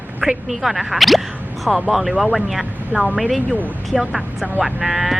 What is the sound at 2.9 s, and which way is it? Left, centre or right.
Speech, right.